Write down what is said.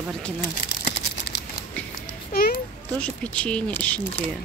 Бар екен. Тоже печенье ішінде.